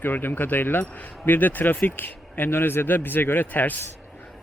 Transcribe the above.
Gördüğüm kadarıyla. Bir de trafik Endonezya'da bize göre ters.